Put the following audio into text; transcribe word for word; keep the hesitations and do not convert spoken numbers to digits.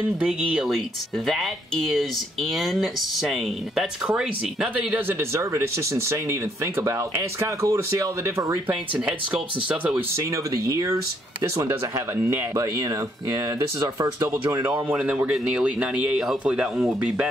Big E Elites. That is insane. That's crazy. Not that he doesn't deserve it, it's just insane to even think about. And it's kind of cool to see all the different repaints and head sculpts and stuff that we've seen over the years. This one doesn't have a neck, but you know, yeah, this is our first double jointed arm one, and then we're getting the Elite ninety-eight. Hopefully that one will be better.